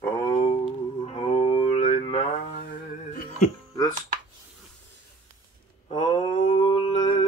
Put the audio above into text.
Oh, holy night, this holy.